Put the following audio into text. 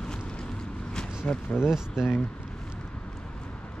Except for this thing.